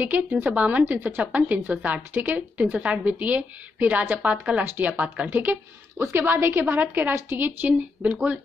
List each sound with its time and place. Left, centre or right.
0.0 s a woman's voice: centre